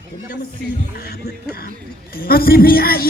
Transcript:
ผมจะมา CPR เพื่อการ เอา CPR อ